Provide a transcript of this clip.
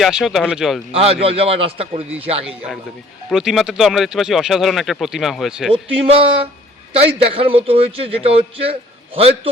আসো তাহলে জল। হ্যাঁ, জল যাওয়ার রাস্তা করে দিয়েছি আগেই আমরা। একদমই। প্রতিমাতে তো আমরা দেখতে পাচ্ছি অসাধারণ একটা প্রতিমা হয়েছে। প্রতিমাটাই দেখার মতো হয়েছে, যেটা হচ্ছে হয়তো।